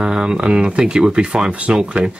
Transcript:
And I think it would be fine for snorkeling.